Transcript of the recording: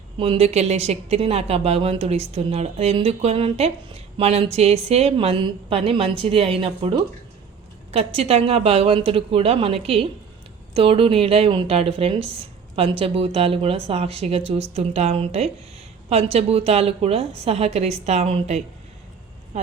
ముందుకెళ్ళే శక్తిని నాకు ఆ భగవంతుడు ఇస్తున్నాడు. అది ఎందుకు అంటే మనం చేసే పని మంచిది అయినప్పుడు ఖచ్చితంగా భగవంతుడు కూడా మనకి తోడు నీడై ఉంటాడు ఫ్రెండ్స్. పంచభూతాలు కూడా సాక్షిగా చూస్తుంటూ ఉంటాయి, పంచభూతాలు కూడా సహకరిస్తూ ఉంటాయి.